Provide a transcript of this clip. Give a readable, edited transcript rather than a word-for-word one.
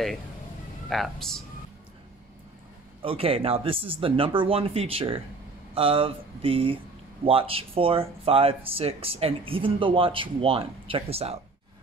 Apps. Okay, now this is the number one feature of the Watch 4, 5, 6, and even the Watch 1. Check this out.